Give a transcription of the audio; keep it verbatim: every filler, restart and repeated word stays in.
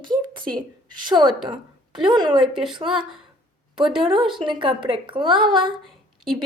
Дівці, що то? Плюнула й пішла, подорожника приклала і.